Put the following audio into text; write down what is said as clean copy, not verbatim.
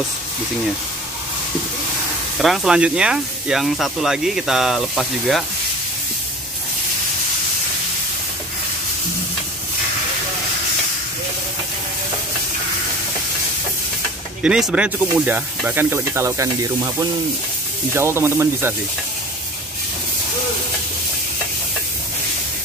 Bushingnya. Sekarang selanjutnya yang satu lagi kita lepas juga. Ini sebenarnya cukup mudah, bahkan kalau kita lakukan di rumah pun insya Allah teman-teman bisa sih.